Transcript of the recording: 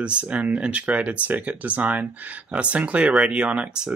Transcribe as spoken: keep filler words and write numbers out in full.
In integrated circuit design. Uh, Sinclair Radionics.